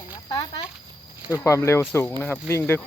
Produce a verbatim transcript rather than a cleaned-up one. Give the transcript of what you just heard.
ไปไป ด้วยความเร็วสูงนะครับ วิ่งด้วย